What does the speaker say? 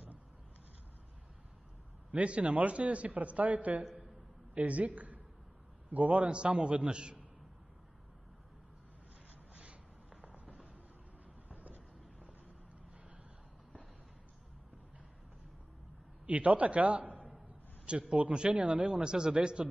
Наистина, можете ли да си представите език, говорен само веднъж? И то така, че по отношение на него не се задействат